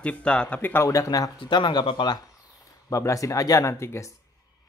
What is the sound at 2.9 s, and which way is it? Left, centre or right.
Speech, left.